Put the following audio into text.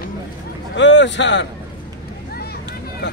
ओ सार।